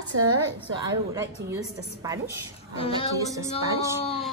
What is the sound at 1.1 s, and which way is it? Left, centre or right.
A woman's voice, centre.